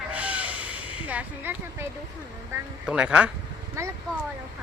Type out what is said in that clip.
เดี๋ยวฉันก็จะไปดูฝั่งนู้นบ้าง ตรงไหนคะ มะละกอแล้วค่ะ